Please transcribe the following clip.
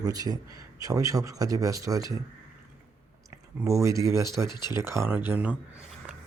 করছে। সবাই সব কাজে ব্যস্ত আছে। বউ এদিকে ব্যস্ত আছে ছেলে খাওয়ানোর জন্য।